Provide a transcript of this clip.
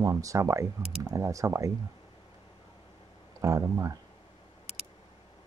Không? 67 không? Nãy là 67. À đúng rồi.